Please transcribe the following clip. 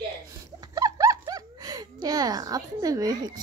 야, 아픈데 왜 해?